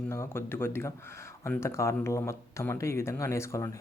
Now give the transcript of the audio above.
కొద్ది కొద్దిగా అంత కార్నర్లో మొత్తం అంటే ఈ విధంగా అనేసుకోవాలండి.